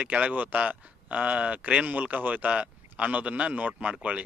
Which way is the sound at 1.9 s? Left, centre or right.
Right.